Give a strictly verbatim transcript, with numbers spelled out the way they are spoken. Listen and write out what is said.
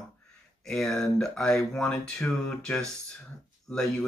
And I wanted to just let you